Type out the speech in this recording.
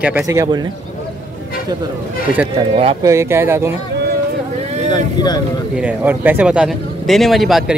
क्या पैसे क्या बोल रहे हैं? 75। और आपको ये क्या है दांतों में? खीरा है। और पैसे बता दें, देने वाली बात करिए।